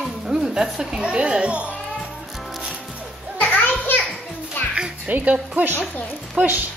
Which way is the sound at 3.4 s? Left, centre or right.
Left.